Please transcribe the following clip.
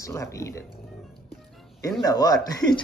Still have to eat it. In what?